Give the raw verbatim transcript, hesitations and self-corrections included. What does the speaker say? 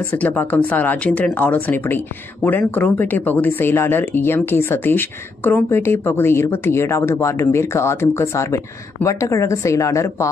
சிட்லப்பாக்கம் ச ராஜேந்திரன் ஆலோசனைப்படி உடன் குரோம்பேட்டை பகுதி செயலாளர் எம் கே சதீஷ், குரோம்பேட்டை பகுதி இருபத்தி ஏழாவது வார்டு மேற்கு அதிமுக சார்பில் வட்டக்கழக செயலாளர் ப.